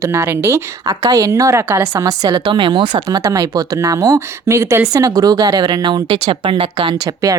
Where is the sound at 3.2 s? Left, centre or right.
Right.